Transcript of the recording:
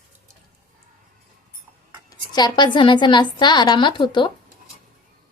4-5 जणांचा नाश्ता आरामात होतो.